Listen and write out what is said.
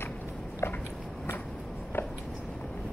(no speech)